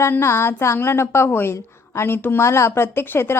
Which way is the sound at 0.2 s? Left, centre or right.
Left.